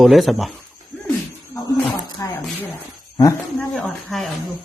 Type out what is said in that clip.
เลยสันบ่ เอาอีออดคายเอาอยู่แหละ ฮะ น่าจะออดคายเอาอยู่